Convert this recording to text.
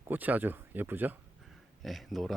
꽃이 아주 예쁘죠? 예, 노란.